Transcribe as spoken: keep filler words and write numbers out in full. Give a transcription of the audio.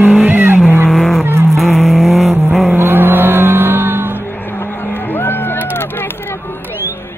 Dovrebbero essere altri due.